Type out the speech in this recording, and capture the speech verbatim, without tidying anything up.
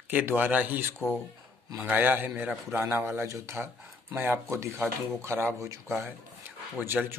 के द्वारा ही इसको मंगाया है। मेरा पुराना वाला जो था मैं आपको दिखा दूं, वो ख़राब हो चुका है, वो जल चुका।